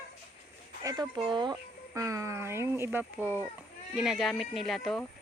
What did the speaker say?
Ito po, yung iba po, ginagamit nila to.